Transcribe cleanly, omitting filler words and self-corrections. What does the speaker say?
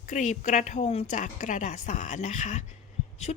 กลีบกระทงจากกระดาษสานะคะ ชุด